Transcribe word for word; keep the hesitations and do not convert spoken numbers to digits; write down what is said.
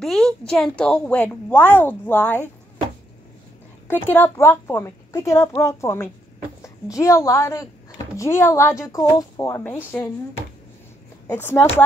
Be gentle with wildlife. Pick it up, rock forming. Pick it up, rock forming. Geologic, geological formation. It smells like.